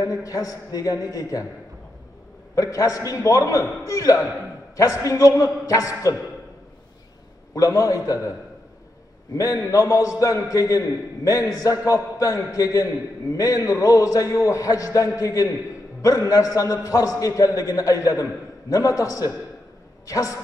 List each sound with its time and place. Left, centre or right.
0.0 s a man's voice: left
2.5 s a man's voice: left
7.5 s a man's voice: left
9.4 s a man's voice: left